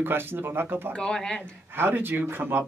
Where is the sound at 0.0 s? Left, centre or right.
Right.